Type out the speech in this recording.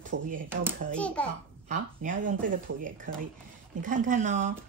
土也都可以。这个。好，你要用这个土也可以。你看看哦。